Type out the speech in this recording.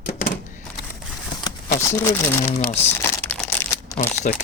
А всередині у нас ось такий.